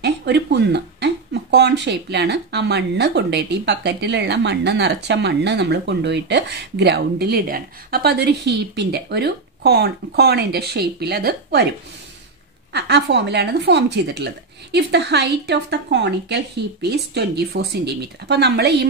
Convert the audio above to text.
ഒരു കുന്ന്, കോൺ ഷേപ്പിലാണ് ആ മണ്ണ് കൊണ്ടുപോയിട്ട്, ഈ ബക്കറ്റിലുള്ള മണ്ണ് നിറച്ച മണ്ണ് നമ്മൾ കൊണ്ടുപോയിട്ട് ഗ്രൗണ്ടിൽ ഇടുകയാണ്. അപ്പോൾ അതൊരു ഹീപ്പിന്റെ ഒരു കോണിന്റെ ഷേപ്പിൽ അത് വരും. ആ ഫോമിലാണ് അത് ഫോം ചെയ്തിട്ടുള്ളത്. If the height of the conical heap is 24 centimetre. അപ്പോൾ നമ്മൾ ഈ